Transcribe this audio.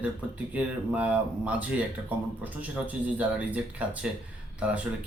প্রত্যেকের মাঝেই একটা কমন প্রশ্ন, সেটা হচ্ছে যে যারা রিজেক্ট খাচ্ছে তারা আসলে।